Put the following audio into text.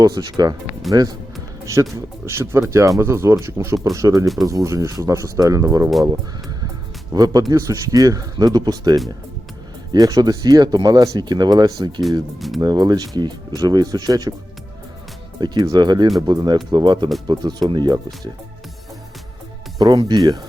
Досочка, не з четвертями, зазорчиком, щоб проширені при звуженні, щоб нашу стелю не виривало. Випадні сучки недопустимі. І якщо десь є, то малесенький, невеличкий, невеличкий живий сучечок, який взагалі не буде ніяк впливати на експлуатаційні якості. Промбі.